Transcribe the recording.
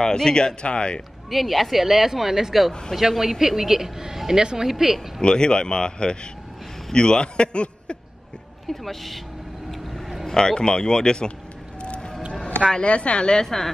He got tired. Then I said last one, let's go. Whichever one you pick, we get. And that's the one he picked. Look, he like my hush. You lying? He talking about shh. All right, come on. You want this one? All right, last time, last time.